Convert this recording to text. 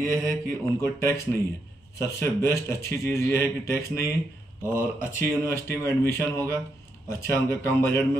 ये है कि उनको टैक्स नहीं है। सबसे बेस्ट अच्छी चीज़ ये है कि टैक्स नहीं है और अच्छी यूनिवर्सिटी में एडमिशन होगा, अच्छा उनका कम बजट में।